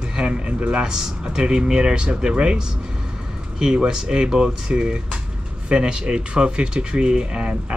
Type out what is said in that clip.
Him in the last 30 meters of the race. He was able to finish a 12:53, and